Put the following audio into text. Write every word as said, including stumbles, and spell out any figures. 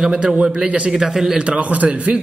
El Google Play ya sí que te hace el, el trabajo este del filtro.